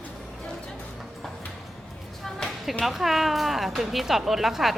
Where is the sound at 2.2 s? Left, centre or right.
Centre.